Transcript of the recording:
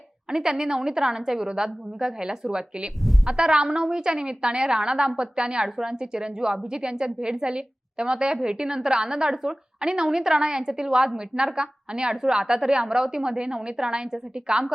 आणि त्यांनी नवनीत राणांच्या विरोधात भूमिका घ्यायला सुरुवात केली. आता रामनवमीच्या निमित्ताने राणा दाम्पत्य आणि अडसुळांचे चिरंजीव अभिजित यांच्यात भेट झाली. त्यामुळे आता या भेटीनंतर आनंद अडसूळ आणि नवनीत राणा यांच्यातील वाद मिटणार का आणि अडसूळ आता तरी अमरावतीमध्ये नवनीत राणा यांच्यासाठी काम